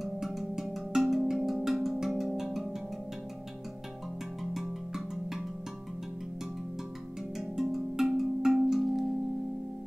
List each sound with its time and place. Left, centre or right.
0.0 s music: centre
4.4 s music: centre
7.3 s music: centre